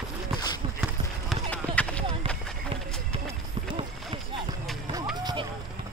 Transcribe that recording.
Okay, look, keep going.